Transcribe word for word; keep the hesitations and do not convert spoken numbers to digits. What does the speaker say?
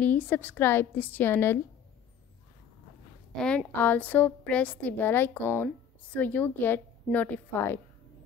Please subscribe this channel and also press the bell icon so you get notified.